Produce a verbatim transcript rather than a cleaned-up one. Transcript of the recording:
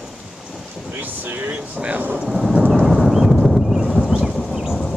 Are you serious? Yeah.